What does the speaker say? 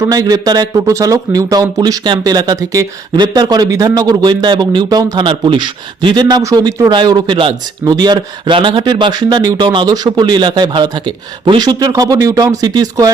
ঘটনায় গ্রেপ্তার এক টোটো চালক। New Town police camp এলাকা থেকে গ্রেপ্তার করে বিধাননগর গোয়েন্দা এবং নিউটাউন থানার পুলিশ। ধৃতের নাম সৌমিত্র রায় ওরফে রাজ। নদিয়ার রানাঘাটের বাসিন্দা, নিউটাউন আদর্শপল্লী এলাকায় ভাড়া থাকে। পুলিশ সূত্রের খবর, New Town city square.